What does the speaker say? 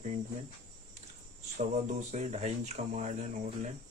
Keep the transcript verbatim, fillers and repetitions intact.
Print में सवा दो से ढाई इंच का मार्जिन और लें।